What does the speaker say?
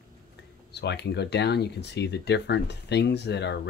So I can go down, you can see the different things that are